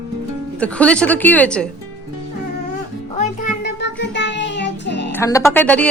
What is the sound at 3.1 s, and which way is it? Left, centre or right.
Music, left.